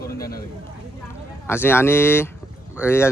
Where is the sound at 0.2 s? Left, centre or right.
Left.